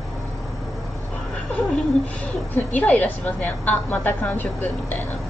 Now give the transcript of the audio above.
イライラしません？あ、また完食みたいな。